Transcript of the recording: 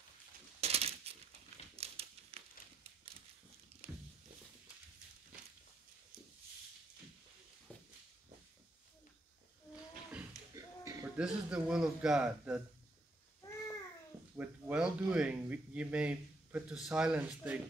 For this is the will of God, that with well-doing ye may put to silence the